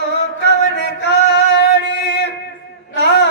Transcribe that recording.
कवन काळी.